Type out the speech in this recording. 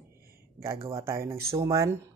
Gagawa tayo ng suman.